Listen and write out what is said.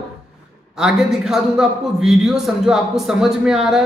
आगे दिखा दूंगा आपको वीडियो, समझो आपको समझ में आ रहा है।